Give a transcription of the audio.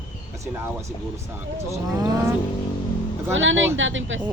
Kasi naawa siguro sa akin social media. Kasi Wala na yung dating pwesto.